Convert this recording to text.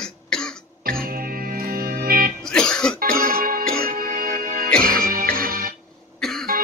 (no speech)